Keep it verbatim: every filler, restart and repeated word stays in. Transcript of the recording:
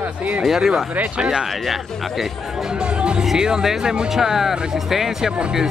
Allá arriba. Allá, allá, ok. Sí, donde es de mucha resistencia porque